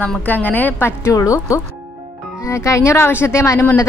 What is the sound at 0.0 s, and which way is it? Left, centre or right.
Speech, left.